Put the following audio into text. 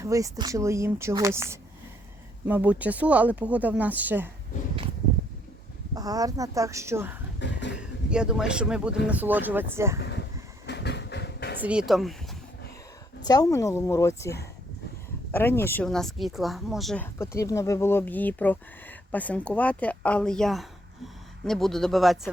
Вистачило їм чогось, мабуть, часу, але погода в нас ще гарна, так що я думаю, що ми будемо насолоджуватися цвітом. Ця у минулому році раніше у нас квітла. Може, потрібно би було б її пропасинкувати, але я не буду добиватися.